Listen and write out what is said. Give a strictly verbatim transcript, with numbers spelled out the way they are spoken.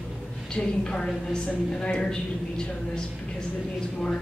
taking part in this, and, and I urge you to veto this because it needs more.